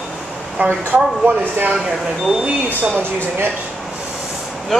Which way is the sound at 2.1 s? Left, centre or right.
Centre.